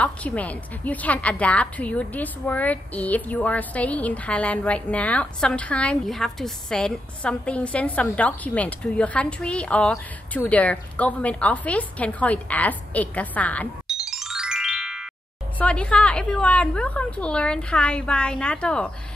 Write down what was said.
Document. You can adapt to use this word if you are staying in Thailand right now. Sometimes you have to send something, send some document to your country or to the government office. Can call it as เอกสาร สวัสดีค่ะ everyone. Welcome to Learn Thai by Nato.